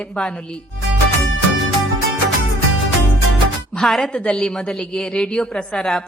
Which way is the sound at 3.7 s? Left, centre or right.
Centre.